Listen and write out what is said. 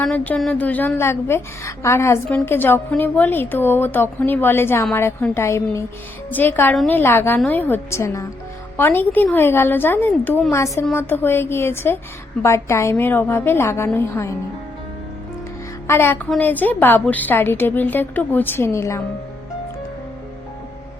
লাগানোর জন্য দুজন লাগবে। আর হাজব্যান্ডকে যখনই বলি তো ও তখনই বলে যে আমার এখন টাইম নেই, যে কারণে লাগানোই হচ্ছে না। অনেক দিন হয়ে গেল জানেন, 2 মাসের মতো হয়ে গিয়েছে, বাট টাইমের অভাবে লাগানোই হয়নি। আর এখন এই যে বাবুর স্টাডি টেবিলটা একটু গুছিয়ে নিলাম।